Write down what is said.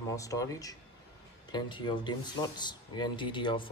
More storage, plenty of DIMM slots, again DDR5.